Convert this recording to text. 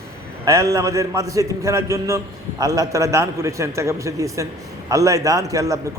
আয় আল্লাহ, আমাদের মাদ্রাসা এতিমখানার জন্য আল্লাহ তাআলা দান করেছেন, টাকা পয়সা দিয়েছেন। আল্লাহ এই দানকে আল্লাহ আপনি।